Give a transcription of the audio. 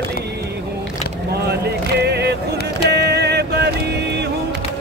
हूँ, मालिके खुल्दे बरी हूँ।